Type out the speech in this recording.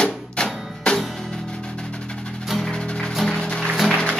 (no speech)